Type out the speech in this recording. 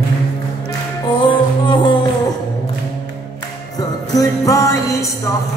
Oh, the goodbye is the